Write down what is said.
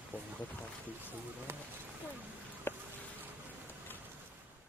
ผมก็ทำ PC แล้ว